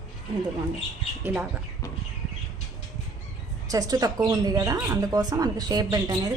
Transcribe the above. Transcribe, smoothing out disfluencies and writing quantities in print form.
ఇదిగోండి ఇలాగా చెస్ట్ తక్కువ ఉంది కదా, అందుకోసం మనకి షేప్ బెల్ట్ అనేది.